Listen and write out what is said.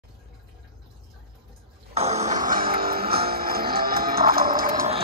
(no speech)